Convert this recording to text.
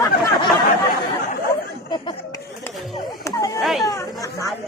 ஏய்.